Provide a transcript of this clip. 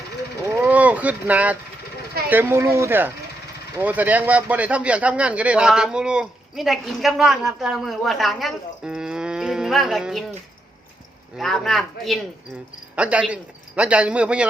โอ้ คือหน้าเต็มมูลูแท้ โอ้ แสดงว่าบ่ได้ทำเวียกทำงานก็ได้หน้าเต็มมูลู มีแต่กินกับนอนครับ แต่ละมื้อบ่สร้างหยัง ตื่นมาก็กิน อาบน้ำกิน หลังจากมื้อพ่อใหญ่